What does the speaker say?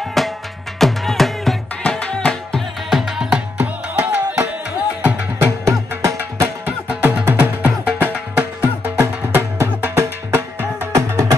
(no speech)